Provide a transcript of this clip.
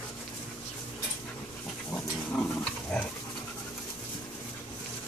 (no speech)